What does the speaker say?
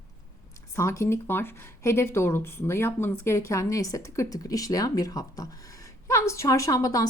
Sakinlik var. Hedef doğrultusunda yapmanız gereken neyse tıkır tıkır işleyen bir hafta. Yalnız çarşambadan